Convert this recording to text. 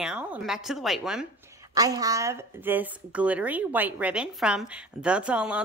Now, I'm back to the white one. I have this glittery white ribbon from the Dollar.